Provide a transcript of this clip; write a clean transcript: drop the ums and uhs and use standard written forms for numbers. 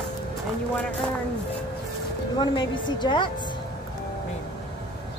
And you want to maybe see jets? Maybe.